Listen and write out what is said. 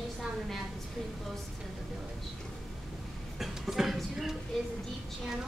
You saw on the map, it's pretty close to the village. Site 2 is a deep channel.